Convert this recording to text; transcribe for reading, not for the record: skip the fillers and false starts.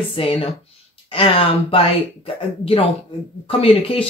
By communication.